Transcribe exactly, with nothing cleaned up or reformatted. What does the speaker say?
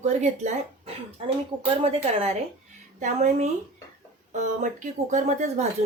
Cooker घेतला आहे आणि मी कुकरमध्ये करणार आहे, त्यामुळे मी मटकी कुकरमध्येच भाजून.